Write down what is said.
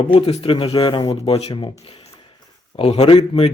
Роботи з тренажером, от бачимо. Алгоритми.